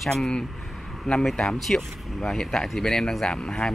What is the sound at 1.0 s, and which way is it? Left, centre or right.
Speech, centre.